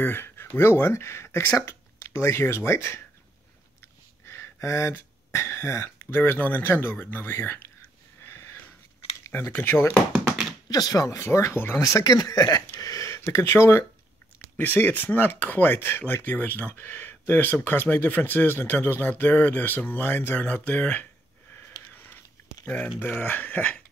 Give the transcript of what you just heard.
Real one, except the light here is white. And yeah, there is no Nintendo written over here. And the controller just fell on the floor. Hold on a second. The controller, you see, it's not quite like the original. There's some cosmetic differences. Nintendo's not there. There's some lines that are not there. And